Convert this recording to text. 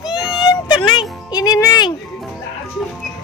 Pinter, Neng. Ini, Neng.